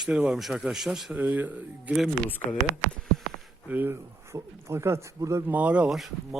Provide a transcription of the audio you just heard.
İşleri varmış arkadaşlar. Giremiyoruz kaleye. Fakat burada bir mağara var.